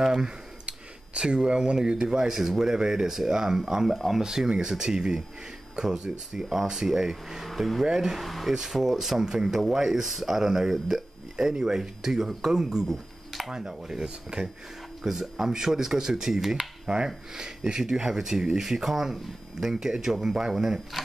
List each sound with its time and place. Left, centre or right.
0.0 s a sound: centre
1.1 s speech: right; by 4.2 s centre
4.2 s speech: centre
8.3 s speech: centre
8.5 s speech: centre
12.8 s a sound: centre
13.5 s speech: centre
16.8 s speech: right